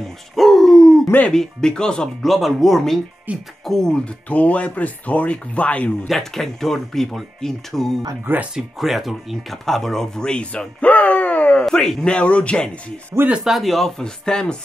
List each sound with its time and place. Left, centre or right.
0.0 s dog: centre
1.3 s speech: centre
2.2 s speech: centre
3.3 s speech: right
3.6 s speech: centre
6.0 s speech: centre; by 11.6 s left
11.6 s speech: centre
12.0 s speech: centre
13.4 s speech: centre